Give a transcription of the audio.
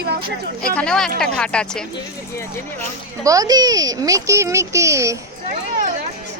এখানেও একটা ঘাট আছে। বৌদি, মিকি মিকি।